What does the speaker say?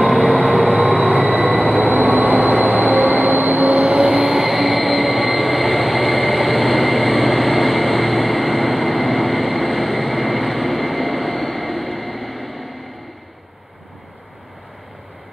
(no speech)